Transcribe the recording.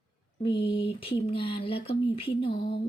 มีทีมงานแล้วก็มีพี่น้อง